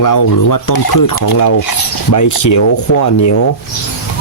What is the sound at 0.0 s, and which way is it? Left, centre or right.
Speech, left.